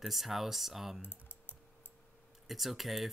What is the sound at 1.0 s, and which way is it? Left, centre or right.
Typing, left.